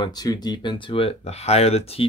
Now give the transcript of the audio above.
Going too deep into it, the higher the T